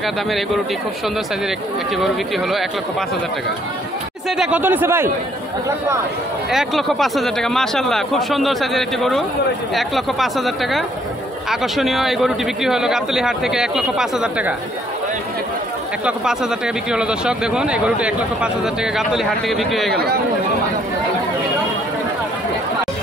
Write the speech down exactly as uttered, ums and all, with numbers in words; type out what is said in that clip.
টাকা দামের এই গরুটি খুব সুন্দর সাইজের একটি গরু বিক্রি হলো এক লক্ষ পাঁচ হাজার টাকা। এটা কত নিছে ভাই? এক লক্ষ পাঁচ হাজার টাকা। মাশাআল্লাহ, খুব সুন্দর সাইজের একটি গরু এক লক্ষ পাঁচ হাজার টাকা। আকর্ষণীয় এই গরুটি বিক্রি হলো গাবতলী হাট থেকে এক লক্ষ পাঁচ হাজার টাকা। এক লক্ষ পাঁচ হাজার টাকা বিক্রি হলো। দর্শক দেখুন, এই গরুটি এক লক্ষ পাঁচ হাজার টাকা গাবতলী হাট থেকে বিক্রি হয়ে গেল।